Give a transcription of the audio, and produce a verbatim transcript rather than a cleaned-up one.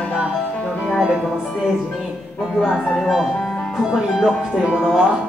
が蘇るこのステージに、僕はそれを、ここにロックというものを。